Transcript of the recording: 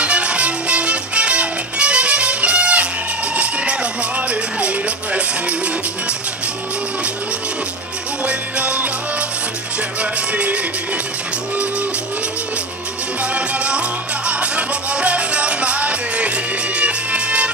I'm just another heart in need of rescue, waiting on love to charity. But I'm gonna hold on for the rest of my days.